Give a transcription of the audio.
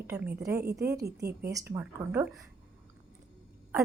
Item ಇದ್ದರೆ ಇದೇ ರೀತಿ ಪೇಸ್ಟ್ ಮಾಡಿಕೊಂಡು.